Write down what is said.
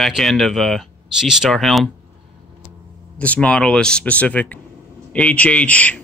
Back end of a Seastar helm. This model is specific HH.